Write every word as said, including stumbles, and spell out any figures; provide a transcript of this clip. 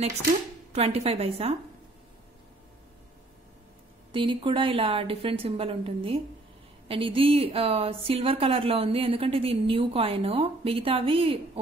Next twenty five పైసా, దీనికి కూడా ఇలా డిఫరెంట్ సింబల్ ఉంటుంది. అండ్ ఇది సిల్వర్ కలర్ లో ఉంది, ఎందుకంటే ఇది న్యూ కాయిన్, మిగతావి.